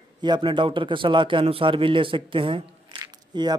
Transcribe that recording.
या अपने डॉक्टर के सलाह के अनुसार भी ले सकते हैं। या।